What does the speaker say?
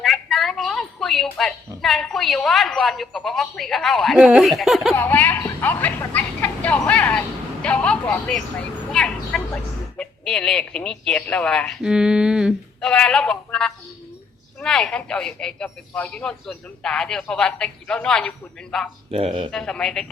นั่งคุยอยู่อะนั่งคุยอยู่ว่านวอนอยู่กับว่ามาคุยกับเฮาอ่ะคุยกันบอกว่าเอาคันคันเจ้ามาเจ้ามาบอกเลขไปว่าคันข่อยสินี่เลขสิมีเจ็ดแล้วว่า อืม แต่ว่าเราบอกว่าคุณนายคันเจ้าอยากได้เจ้าไปขออยู่โน่นส่วนน้ำตาเด้อเพราะว่าตะกี้เรานอนอยู่พุ่นแม่นบ่ เออเออ แต่สมัยตะ